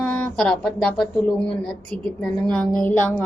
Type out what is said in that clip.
Karapat dapat tulungan at higit na nangangailangan.